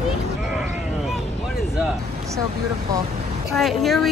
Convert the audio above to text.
What is that? So beautiful. All right, here we